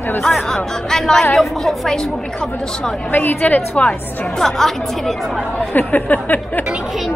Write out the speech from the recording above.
It was cool. And like your whole face will be covered in snow. But you did it twice, Jess. But I did it twice. And it came.